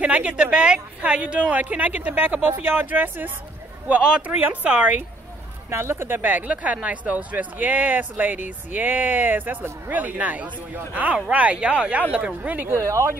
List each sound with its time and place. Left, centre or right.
0.0 s a man's voice: centre
5.7 s a man's voice: right
12.6 s speech: right